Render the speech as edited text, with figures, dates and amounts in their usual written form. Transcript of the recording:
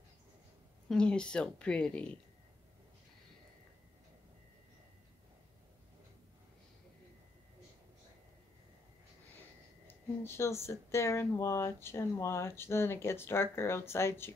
You're so pretty. And she'll sit there and watch and watch. Then it gets darker outside. She